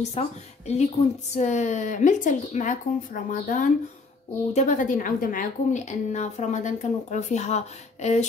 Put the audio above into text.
اللي كنت عملتها معكم في رمضان، ودابا غادي نعاودها معكم لأن في رمضان كنوقعوا فيها.